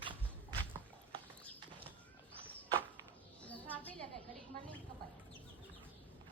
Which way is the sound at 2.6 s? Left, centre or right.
Centre.